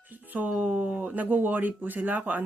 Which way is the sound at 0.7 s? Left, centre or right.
Right.